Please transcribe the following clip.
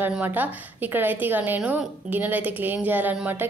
అనమాట. ఇక్కడైతే ఇక నేను గిన్నెలు అయితే క్లీన్ చేయాలన్నమాట.